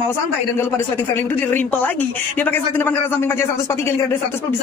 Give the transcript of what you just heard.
Mau santai dan gak lupa ada sleting friendly itu dirimpel lagi. Dia pakai sleting depan ke samping pakai 143 lingkaran 110 bisa.